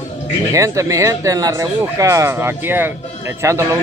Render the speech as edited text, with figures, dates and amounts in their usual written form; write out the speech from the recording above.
Mi gente, en la rebusca, aquí echándole un